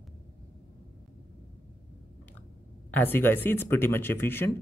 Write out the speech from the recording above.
As you guys see, it's pretty much efficient.